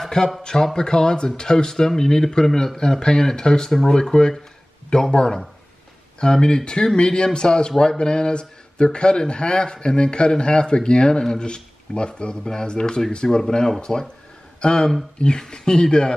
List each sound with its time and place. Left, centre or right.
0.0 s a man's voice: centre